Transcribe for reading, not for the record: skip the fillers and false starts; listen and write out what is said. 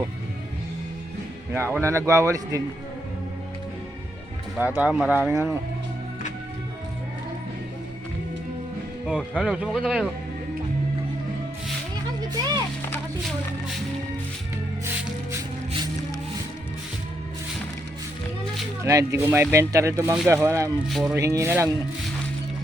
Kaya ako na nagwawalis din. Ang bata, maraming ano. Oh, ano, sumakit na kayo. Ay, kasi baka sino. Wala, hindi ko maibenta rito mangga. Wala, puro hingi na lang.